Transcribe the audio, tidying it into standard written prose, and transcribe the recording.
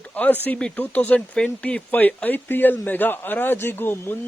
RCB 2025 IPL mega ಹರಾಜಿಗೂ ಮುನ್ನ.